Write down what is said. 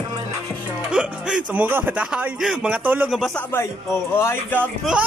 Sa mukha ba tayo? Mga tulog nga basa bay. Oh, ay gab.